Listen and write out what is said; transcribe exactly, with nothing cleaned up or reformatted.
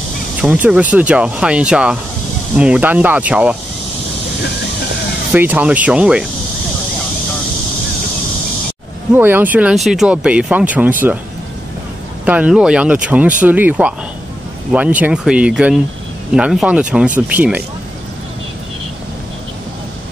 从这个视角看一下牡丹大桥啊，非常的雄伟。洛阳虽然是一座北方城市，但洛阳的城市绿化完全可以跟南方的城市媲美。